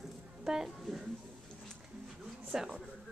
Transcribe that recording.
But, so.